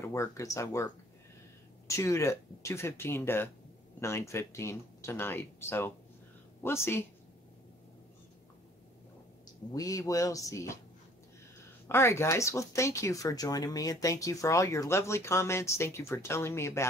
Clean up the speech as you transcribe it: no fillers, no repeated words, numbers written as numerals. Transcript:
To work, because I work 2 to 2:15 to 9:15 tonight. So we'll see. We will see. All right, guys. Well, thank you for joining me, and thank you for all your lovely comments. Thank you for telling me about